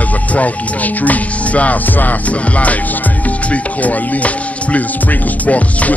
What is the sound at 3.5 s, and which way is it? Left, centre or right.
Speech, left.